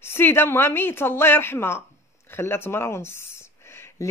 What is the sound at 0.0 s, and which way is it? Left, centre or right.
A woman's voice, left.